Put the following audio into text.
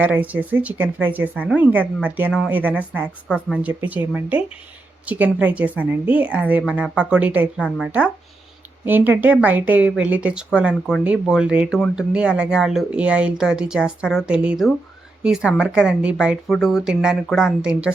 Rice చేసి chicken fry చేశాను. ఇంకా మధ్యాహ్నం ఏదైనా స్నాక్స్ కోసం అని చెప్పి చేయమంటే చికెన్ ఫ్రై చేశానండి. అదే మన పకోడీ టైప్లో అనమాట. ఏంటంటే బయట వెళ్ళి తెచ్చుకోవాలనుకోండి బోల్డ్ రేటు ఉంటుంది. అలాగే వాళ్ళు ఏ ఆయిల్తో అది చేస్తారో తెలీదు. ఈ సమ్మర్ కదండి, బయట ఫుడ్ తినడానికి కూడా అంత ఇంట్రెస్ట్.